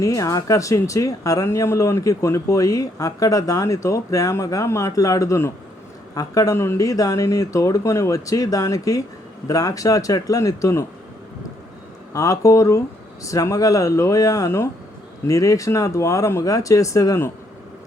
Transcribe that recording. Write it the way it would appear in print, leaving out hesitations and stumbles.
ఆకర్షించి అరణ్యములోనికి కొనిపోయి అక్కడ దానితో ప్రేమగా మాట్లాడుదును. అక్కడ నుండి దానిని తోడుకొని వచ్చి దానికి ద్రాక్ష చెట్ల నిత్తును. ఆకోరు శ్రమగల లోయను నిరీక్షణ ద్వారముగా చేసెదను.